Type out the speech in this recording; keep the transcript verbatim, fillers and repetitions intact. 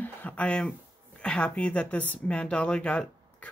I am happy that this mandala got